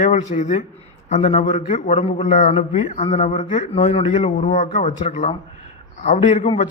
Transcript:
ஏவல் செய்து அந்த நபருக்கு உடம்புக்குள்ளே அனுப்பி அந்த நபருக்கு நோய் நொடிகள் உருவாக்க வச்சிருக்கலாம். அப்படி இருக்கும்.